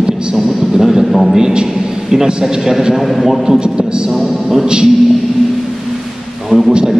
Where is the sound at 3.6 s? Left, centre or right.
Right.